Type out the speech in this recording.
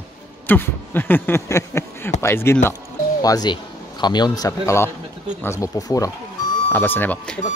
Tuf. Pa je izginila. Pazi, kamion se pelja, nas bo pofural. A pa se ne bo.